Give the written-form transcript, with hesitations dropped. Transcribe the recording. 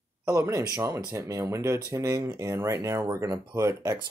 Hello, my name is Sean with Tintman Window Tinting, and right now we're going to put X